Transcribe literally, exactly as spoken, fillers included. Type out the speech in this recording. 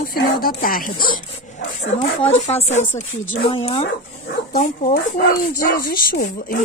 No final da tarde. Você não pode passar isso aqui de manhã, tampouco em dias de chuva. Em